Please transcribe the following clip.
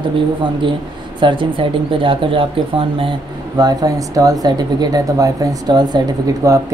तो Vivo phone की searching setting पे जाकर जो आपके फ़ोन में wifi install certificate है तो wifi install certificate को आप।